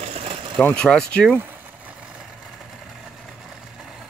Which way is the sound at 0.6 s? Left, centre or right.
Centre.